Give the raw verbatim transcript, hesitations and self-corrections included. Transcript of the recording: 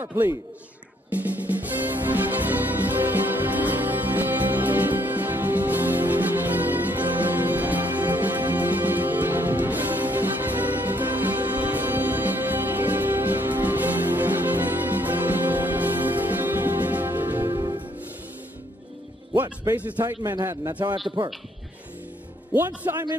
Please. What? Space is tight in Manhattan. That's how I have to park. Once I'm in.